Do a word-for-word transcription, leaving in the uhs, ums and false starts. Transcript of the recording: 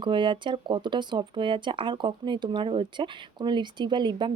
হয়ে যাচ্ছে আর কতটা সফট হয়ে যাচ্ছে। আর কখনোই তোমার হচ্ছে কোনো লিপস্টিক বা লিপ বাম।